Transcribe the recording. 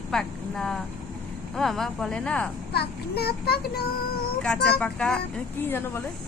পাকনা। মামা বলে না? পাকনা পাকনা। কাঁচা পাকা কি যেন বলে।